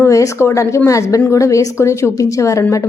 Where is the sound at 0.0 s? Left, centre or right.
Left.